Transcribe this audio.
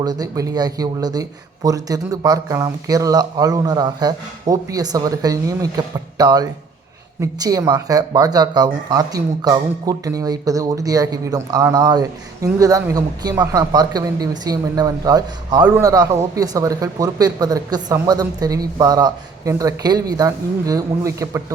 பொழுது வெளியாகியுள்ளது. பொறுத்திருந்து பார்க்கலாம். கேரளா ஆளுநராக ஓபிஎஸ் அவர்கள் நியமிக்கப்பட்டால் நிச்சயமாக பாஜகவும் அதிமுகவும் கூட்டணி வைப்பது உறுதியாகிவிடும். ஆனால் இங்குதான் மிக முக்கியமாக நாம் பார்க்க வேண்டிய விஷயம் என்னவென்றால், ஆளுநராக ஓபிஎஸ் அவர்கள் பொறுப்பேற்பதற்கு சம்மதம் தெரிவிப்பாரா என்ற கேள்விதான் இங்கு முன்வைக்கப்பட்டு.